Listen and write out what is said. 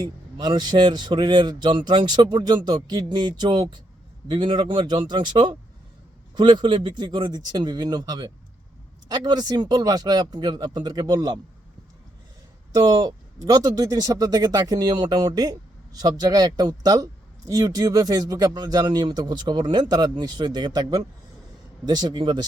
মানুষের শরীরের যন্ত্রাংশ পর্যন্ত, কিডনি, চোখ, বিভিন্ন রকমের যন্ত্রাংশ খুলে খুলে বিক্রি করে দিচ্ছেন বিভিন্নভাবে। একেবারে সিম্পল ভাষায় আপনাদেরকে বললাম। তো গত 2-3 সপ্তাহ থেকে তাকে নিয়ে মোটামুটি সব জায়গায় একটা উত্তাল। ইউটিউবে, ফেসবুকে আপনারা যারা নিয়মিত খোঁজখবর নেন তারা নিশ্চয়ই দেখে থাকবেন, দেশের কিংবা দেশের।